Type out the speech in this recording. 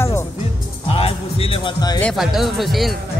Ah, el fusil le falta Le faltó el fusil.